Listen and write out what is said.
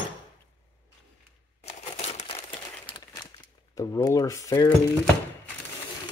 The roller fairlead.